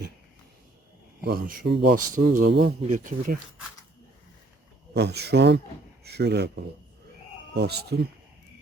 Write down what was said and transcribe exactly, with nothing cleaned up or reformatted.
Bakın şunu bastığın zaman getir buraya. Bak şu an şöyle yapalım. Bastım.